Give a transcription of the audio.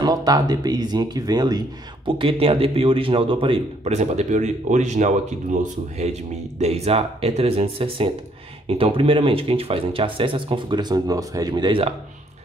Anotar a DPIzinha que vem ali, porque tem a DPI original do aparelho. Por exemplo, a DPI original aqui do nosso Redmi 10A é 360. Então, primeiramente, o que a gente faz? A gente acessa as configurações do nosso Redmi 10A.